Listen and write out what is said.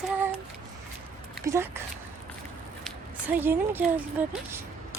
Sen. Bir dakika. Sen yeni mi geldin bebek?